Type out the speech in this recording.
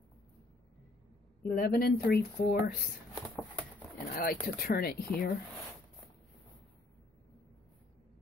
11 3/4, and I like to turn it here.